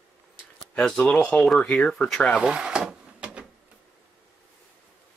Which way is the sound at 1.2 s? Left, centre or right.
Centre.